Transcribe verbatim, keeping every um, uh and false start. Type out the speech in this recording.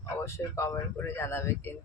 অবশ্যই কমেন্ট করে জানাবে কিন্তু।